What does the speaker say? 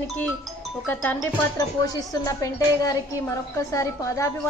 ఒక తండ్రి పాత్ర పోషిస్తున్న పెంటయ్య గారికి మరొక్కసారి పాదాభివందనాలు.